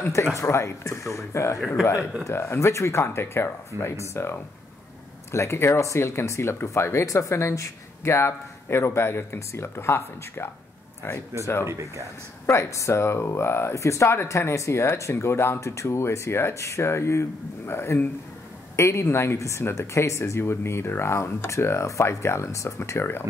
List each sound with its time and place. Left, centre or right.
0.1 s speech: left
12.4 s speech: left